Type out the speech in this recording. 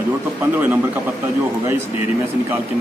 जोड़। तो 15वें नंबर का पत्ता जो होगा इस ढेरी में से निकाल के।